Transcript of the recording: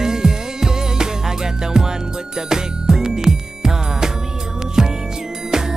I got the one with the big booty.